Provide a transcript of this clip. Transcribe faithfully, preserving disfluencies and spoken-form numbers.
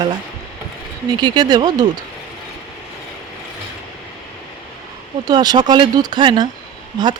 নিকিকে দেবো দুধ। ও তো আর সকালে দুধ খায় না, ভাত।